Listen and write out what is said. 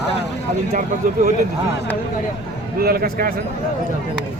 अजून 4-5 झोपे होते तिची. दुधाला कसं काय असेल?